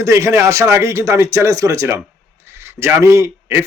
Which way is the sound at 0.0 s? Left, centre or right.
Right.